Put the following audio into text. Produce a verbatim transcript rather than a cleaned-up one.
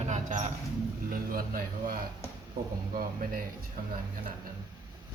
มันอาจจะ รวนๆหน่อยเพราะว่าพวกผมก็ไม่ได้ชำนาญขนาดนั้น